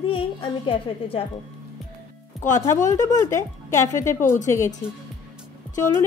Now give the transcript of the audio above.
দিয়েই আমি ক্যাফেতে যাব। কথা বলতে বলতে ক্যাফেতে পৌঁছে গেছি। চলুন।